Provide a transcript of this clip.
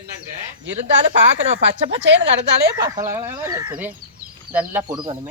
இருந்தாலும் பார்க்கணும். பச்சை பச்சைன்னு கிடந்தாலே பசலான்னு இருக்குது. நல்லா பொடுங்கணுமே.